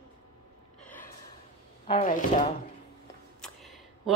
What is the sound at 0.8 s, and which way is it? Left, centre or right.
Gasp, centre.